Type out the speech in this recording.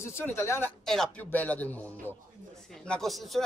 Costituzione italiana è la più bella del mondo. Una Costituzione.